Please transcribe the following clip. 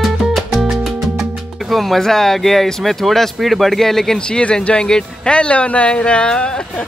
देखो मजा आ गया इसमें, थोड़ा स्पीड बढ़ गया लेकिन she is enjoying it. Hello Naira.